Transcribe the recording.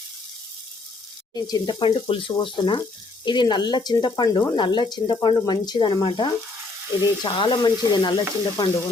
నేను చింతపండు పులుసు పోస్తున్నా. ఇది నల్ల చింతపండు. నల్ల చింతపండు మంచిదనమాట. ఇది చాలా మంచిది నల్ల చింతపండు.